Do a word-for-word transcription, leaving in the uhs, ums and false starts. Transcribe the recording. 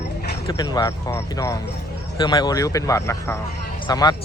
คือเป็นหวัดพอพี่น้องเฮอร์ไมโอริวเป็นหวัดนะคะ สามารถ